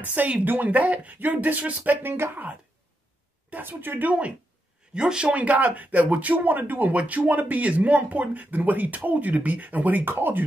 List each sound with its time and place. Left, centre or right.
0.0 s speech: right
2.0 s speech: right
3.6 s a woman's voice: right
4.9 s speech: right
5.3 s speech: right
7.0 s speech: right